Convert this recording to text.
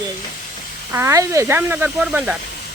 આ હાઈવે જામનગર પોરબંદર.